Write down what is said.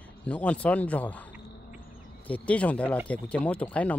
Nws ua ntxob nrog. Ces tib zaug ntawd los ces kuv cia muab tus qaib no.